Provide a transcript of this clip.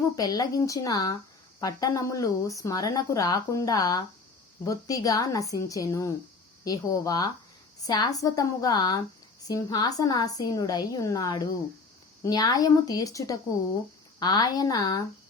పెల్లగించిన పట్టణములు స్మరణకు రాకుండా బొత్తిగా నశించెను. యెహోవా శాశ్వతముగా సింహాసనాసీనుడై ఉన్నాడు. న్యాయము తీర్చుటకు ఆయన.